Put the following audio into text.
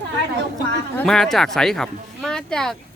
มาจากไสครับ มาจาก